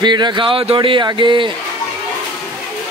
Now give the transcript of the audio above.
Speed रखाओ थोड़ी आगे।